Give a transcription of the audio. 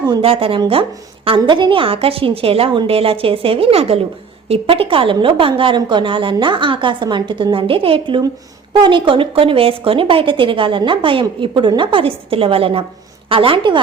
హుందాతనంగా అందరినీ ఆకర్షించేలా ఉండేలా చేసేవి నగలు. ఇప్పటి కాలంలో బంగారం కొనాలన్నా ఆకాశం అంటుతుందండి రేట్లు. పోనీ కొనుక్కొని వేసుకొని బయట తిరగాలన్నా భయం ఇప్పుడున్న పరిస్థితుల వలన. అలాంటి